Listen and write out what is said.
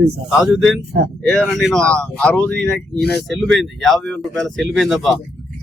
తాజుద్దీన్ ఏదైనా నేను ఆ రోజు ఈయన సెల్లు పోయింది, 50,000 రూపాయల సెల్లు పోయిందబ్బా.